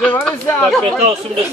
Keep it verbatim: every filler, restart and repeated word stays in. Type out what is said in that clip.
Tak osmdesát.